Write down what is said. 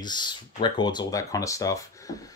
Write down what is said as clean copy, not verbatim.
records, all that kind of stuff.